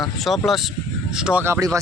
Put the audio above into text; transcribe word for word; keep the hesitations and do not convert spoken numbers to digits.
સો plus stock આપણી પાસે.